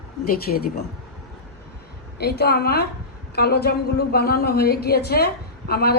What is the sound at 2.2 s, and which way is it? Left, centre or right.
A woman's voice, left.